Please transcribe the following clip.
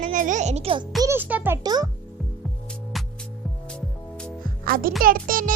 എനിക്ക് ഒത്തിരി ഇഷ്ടപ്പെട്ടു. അതിന്റെ അടുത്ത് തന്നെ.